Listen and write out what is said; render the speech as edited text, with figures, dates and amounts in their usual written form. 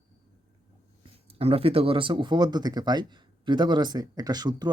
আমরা পিথাগোরাসের উপপাদ্য থেকে পাই, পিথাগোরাসে একটা সূত্র।